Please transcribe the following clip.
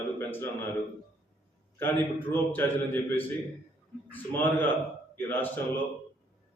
పెంచనన్నారు. కానీ ఇప్పుడు true up ఛార్జీలు అని చెప్పేసి సుమారుగా ఈ రాష్ట్రంలో